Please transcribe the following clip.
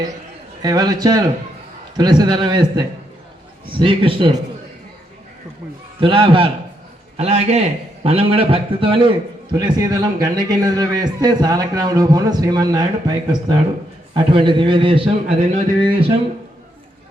ఎవరు వచ్చారు? తులసి దళం వేస్తే శ్రీకృష్ణుడు తులాభారం. అలాగే మనం కూడా భక్తితోని తులసీదళం గండకి నదిలో వేస్తే సాలగ్రామ రూపంలో శ్రీమన్నారాయణుడు పైకి వస్తాడు. అటువంటి దివ్యదేశం అది ఎన్నో దివ్యదేశం?